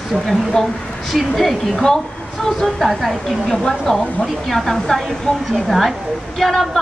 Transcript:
事业兴旺，身体健康，子孙代代金玉满堂，予你行东西，碰钱财，行南北。